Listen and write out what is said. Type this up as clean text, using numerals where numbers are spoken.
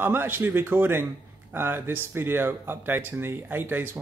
I'm actually recording this video updating the 8 days